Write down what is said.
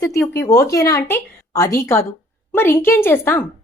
ఓకేనా అంటే అది కాదు. మరి ఇంకేం చేస్తాం?